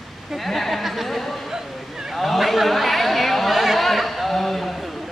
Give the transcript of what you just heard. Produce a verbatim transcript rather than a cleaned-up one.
Ừ, ừ.